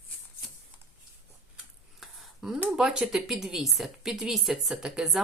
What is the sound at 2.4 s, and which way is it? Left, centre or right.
A woman's voice, centre.